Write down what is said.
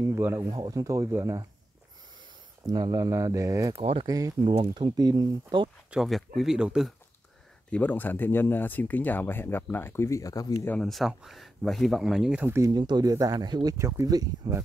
Vừa là ủng hộ chúng tôi, vừa là để có được cái luồng thông tin tốt cho việc quý vị đầu tư. Thì Bất động sản Thiện Nhân xin kính chào và hẹn gặp lại quý vị ở các video lần sau. Và hy vọng là những cái thông tin chúng tôi đưa ra là hữu ích cho quý vị. Và.